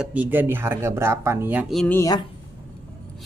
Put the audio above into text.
Ketiga di harga berapa nih? Yang ini ya.